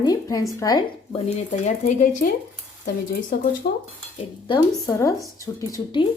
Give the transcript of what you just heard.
French fry બનીને તૈયાર થઈ ગઈ છે. તમે જોઈ શકો છો, એકદમ સરસ છૂટી છૂટી.